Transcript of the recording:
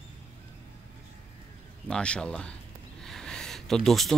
माशाअल्लाह। तो दोस्तों।